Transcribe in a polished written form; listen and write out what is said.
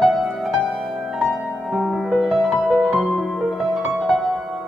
(no speech)